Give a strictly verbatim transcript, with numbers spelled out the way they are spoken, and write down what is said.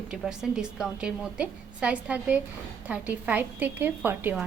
Fifty percent ডিসকাউন্টের মধ্যে। Size থাকবে থার্টি ফাইভ থেকে ফর্টি ওয়ান।